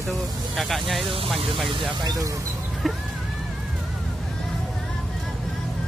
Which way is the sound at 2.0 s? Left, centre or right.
Right.